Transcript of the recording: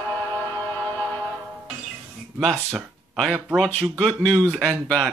Master, I have brought you good news and bad